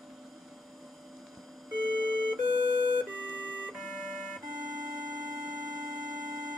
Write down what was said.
(no speech)